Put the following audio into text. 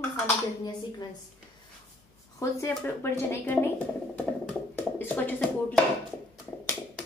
मसालों की रखनी है सीक्वेंस, खुद से अपने ऊपर नीचे नहीं करनी। इसको अच्छे से कूट लें।